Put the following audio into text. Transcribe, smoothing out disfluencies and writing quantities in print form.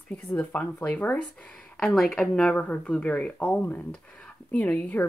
Because of the fun flavors. And like, I've never heard blueberry almond. You know, you hear